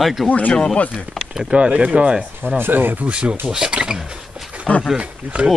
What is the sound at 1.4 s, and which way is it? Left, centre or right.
Speech, right.